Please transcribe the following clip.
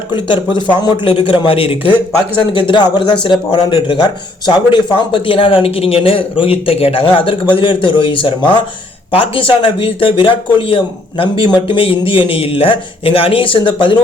கோலி தற்போது ஃபார்ம் அவுட்டில் இருக்கிற மாதிரி இருக்குது. பாகிஸ்தானுக்கு எதிராக அவர் தான் சிறப்பாக விளாண்டுட்டு இருக்கார். ஸோ அவருடைய ஃபார்ம் பற்றி என்ன நினைக்கிறீங்கன்னு ரோஹித்தை கேட்டாங்க. அதற்கு பதிலளித்த ரோஹித் சர்மா, பாகிஸ்தானை வீழ்த்த விராட் கோலியை நம்பி மட்டுமே இந்திய அணி இல்லை, எங்கள் அணியை சேர்ந்த 11